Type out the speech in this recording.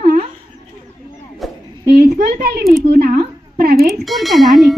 ఏ school తల్లి నీకు? నా ప్రైవేట్ స్కూల్ కదా నీకు.